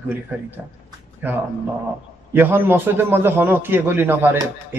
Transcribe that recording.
gorí farita. Ya Allah. Ehón mosóidor mazé honó kiyé góli no farer.